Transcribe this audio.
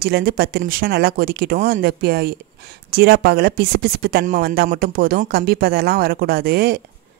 5லேருந்து 10 நிமிஷம் நல்லா கொதிக்கட்டும். அந்த ஜீரா பாகில் பிசு பிசுப்பு தன்மை வந்தால் மட்டும் போதும், கம்பி பதெல்லாம் வரக்கூடாது.